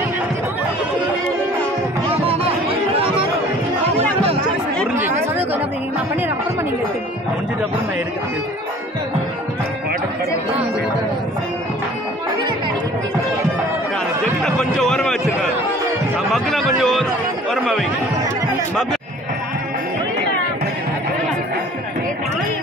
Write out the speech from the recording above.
நான் பண்ணிடுறேன், அப்புறமா நீங்கள் எடுத்துக்கோங்க. முடிஞ்சிட்ட அப்புறம் நான் எடுக்கிறேன். அந்த ஜெக்கில் கொஞ்சம் ஓரமாக வச்சிருக்கேன். மக்குனா கொஞ்சம் ஓரமாக வைங்க. மக்கு.